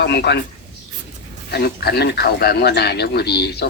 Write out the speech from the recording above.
องมันก่อน อันคันมันเข้ากับงวดหน้าเดี๋ยวมือดีส่